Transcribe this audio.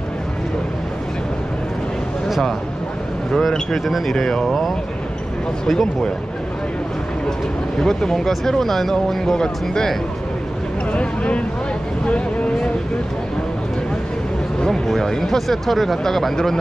자, 로열 엔필드는 이래요. 이건 뭐야? 이것도 뭔가 새로 나온 것 같은데 이건 뭐야? 인터셉터를 갖다가 만들었나?